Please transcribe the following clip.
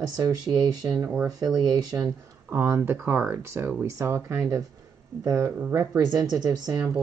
association or affiliation on the card. So we saw kind of the representative sample.